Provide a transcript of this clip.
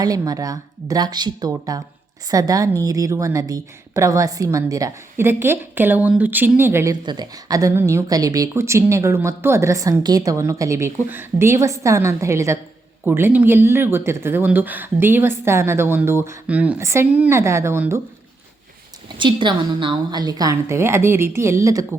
ಬಾಳೆ ಮರ, ದ್ರಾಕ್ಷಿ ತೋಟ, ಸದಾ ನೀರಿರುವ ನದಿ, ಪ್ರವಾಸಿ ಮಂದಿರ. ಇದಕ್ಕೆ ಕೆಲವೊಂದು ಚಿಹ್ನೆಗಳಿರ್ತದೆ, ಅದನ್ನು ನೀವು ಕಲಿಬೇಕು. ಚಿಹ್ನೆಗಳು ಮತ್ತು ಅದರ ಸಂಕೇತವನ್ನು ಕಲಿಬೇಕು. ದೇವಸ್ಥಾನ ಅಂತ ಹೇಳಿದ ಕೂಡಲೇ ನಿಮಗೆಲ್ಲರಿಗೂ ಗೊತ್ತಿರ್ತದೆ, ಒಂದು ದೇವಸ್ಥಾನದ ಒಂದು ಸಣ್ಣದಾದ ಒಂದು ಚಿತ್ರವನ್ನು ನಾವು ಅಲ್ಲಿ ಕಾಣ್ತೇವೆ. ಅದೇ ರೀತಿ ಎಲ್ಲದಕ್ಕೂ.